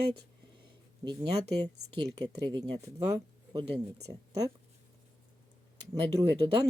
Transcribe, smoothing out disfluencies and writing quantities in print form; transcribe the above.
Відняти скільки? 3 відняти 2 – одиниця. Так? Ми другий доданок.